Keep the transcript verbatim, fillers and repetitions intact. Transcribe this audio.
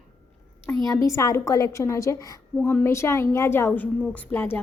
અહીંયા બી સારું કલેક્શન હોય છે. હું હંમેશા અહીંયા જ આવું છું મોક્ષ પ્લાઝા.